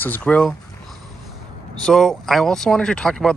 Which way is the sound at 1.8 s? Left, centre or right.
Centre.